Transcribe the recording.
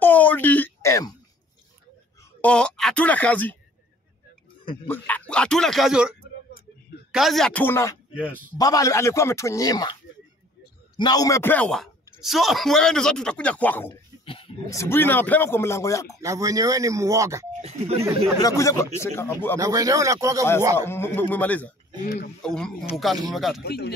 ODM. Oh, hatuna kazi, hatuna kazi, kazi hatuna. Yes. Baba alikuwa ametunyima na umepewa, so wewe ndio sasa tutakuja kwako asubuhi na mapema kwa mlango yako. Na wenyewe ni muoga. Tunakuja kwa Seka, Na wenyewe unakuwaga Aya, sawa, muoga. Mmemaliza? Mkate mmekata.